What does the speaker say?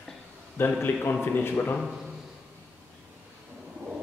Then click on finish button.